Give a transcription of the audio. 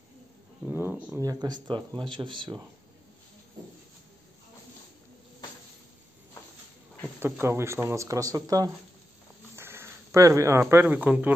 Ну, якось так, наче все. От така вийшла у нас красота. Первий контур.